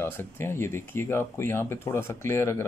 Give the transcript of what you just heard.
सकते हैं। ये देखिएगा, आपको यहाँ पे थोड़ा सा क्लियर अगर।